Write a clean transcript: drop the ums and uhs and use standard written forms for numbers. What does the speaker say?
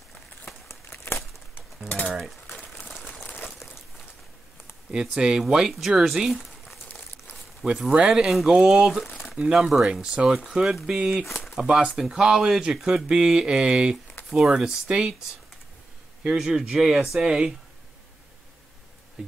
All right. It's a white jersey with red and gold numbering. So it could be a Boston College. It could be a Florida State. Here's your JSA. A